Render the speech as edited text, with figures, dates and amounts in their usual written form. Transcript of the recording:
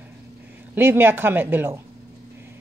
Leave me a comment below.